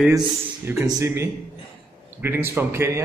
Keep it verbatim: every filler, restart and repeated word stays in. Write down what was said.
Is you can see me. Greetings from Kenya.